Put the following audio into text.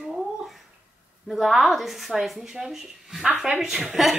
Na klar, das ist zwar jetzt nicht Schwäbisch. Mach Schwäbisch.